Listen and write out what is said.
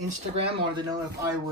Instagram wanted to know if I